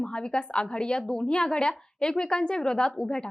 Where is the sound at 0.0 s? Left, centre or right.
Left.